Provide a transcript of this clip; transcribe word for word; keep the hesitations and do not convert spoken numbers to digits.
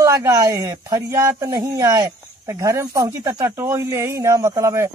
लगाए है, फरियात नहीं आए तो घरे में पहुंची तो टटो ही ले ही ना, मतलब।